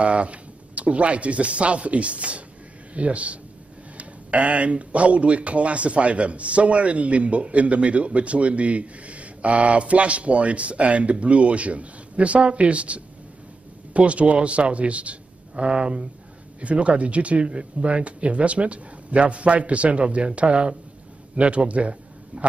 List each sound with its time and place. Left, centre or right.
0.0 s a man's voice: right